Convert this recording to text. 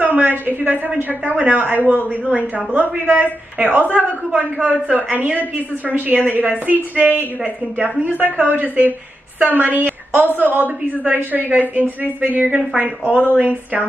So much. If you guys haven't checked that one out, I will leave the link down below for you guys. I also have a coupon code, so any of the pieces from Shein that you guys see today, you guys can definitely use that code to save some money. Also, all the pieces that I show you guys in today's video, you're gonna find all the links down